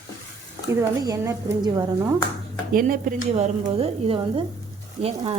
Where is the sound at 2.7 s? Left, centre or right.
Right.